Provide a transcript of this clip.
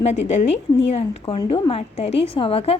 ಮಧ್ಯದಲ್ಲಿ ನೀರು ಅಂಟ್ಕೊಂಡು ಮಾಡ್ತಾಯಿರಿ. ಸೊ ಆವಾಗ.